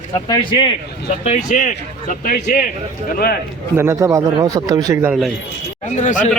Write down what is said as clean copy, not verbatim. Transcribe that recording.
27 1, 27 1, 27 1. धन्यवाद. धन्याचा बाजारभाव 27 1 झालेला आहे. 15.